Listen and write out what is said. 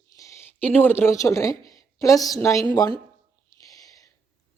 இன்னும் ஒரு தடவை சொல்கிறேன், +91.